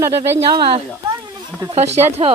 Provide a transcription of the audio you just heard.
Nó bé nhỏ mà. Có xe thôi.